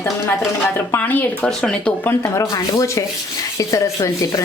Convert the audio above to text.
તમે માત્ર ને માત્ર પાણી એડ કરશો ને તો પણ તમારો હાંડવો છે એ સરસ બનશે.